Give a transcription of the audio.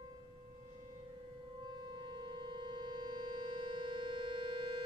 (no speech)